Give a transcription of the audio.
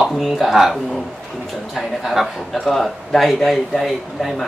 ขอบคุณกับ ครับ คุณเสริมชัยนะครับ ครับผม แล้วก็ได้มา